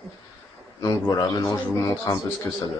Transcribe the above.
Donc voilà, maintenant je vais vous montrer un peu ce que ça donne.